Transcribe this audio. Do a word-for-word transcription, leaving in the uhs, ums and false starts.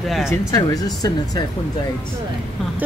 以前菜尾是剩的菜混在一起。对。